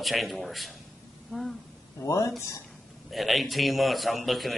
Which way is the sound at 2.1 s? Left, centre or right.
Left.